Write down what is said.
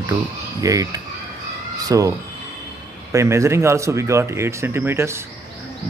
To 8. So by measuring also we got 8 centimeters.